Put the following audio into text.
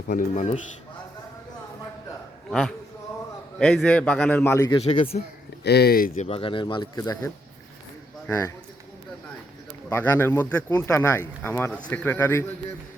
ওখানের মানুষ। এই যে বাগানের মালিক এসে গেছে, এই যে বাগানের মালিককে দেখেন। হ্যাঁ, বাগানের মধ্যে কোনটা নাই, আমার সেক্রেটারি।